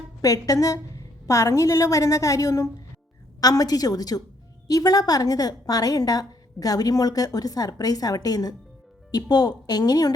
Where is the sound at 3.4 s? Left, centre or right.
Left.